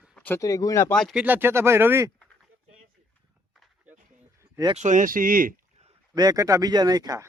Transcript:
36 ગુણ્યા 5 કેટલા થયા હતા ભાઈ રવિ? 180. ઈ બે કટા બીજા નાખ્યા.